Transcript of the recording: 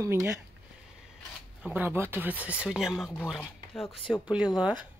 У меня обрабатывается сегодня макбором. Так, все полила.